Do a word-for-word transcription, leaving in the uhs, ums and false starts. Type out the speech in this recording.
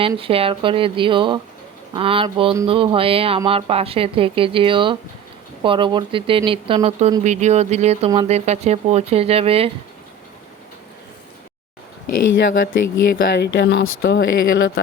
Share করে দিও, আর বন্ধু হয়ে আমার পাশে থেকে যেও। পরবর্তীতে নিত্য নতুন ভিডিও দিলে তোমাদের কাছে পৌঁছে যাবে। এই জায়গাতে গিয়ে গাড়িটা নষ্ট হয়ে গেল।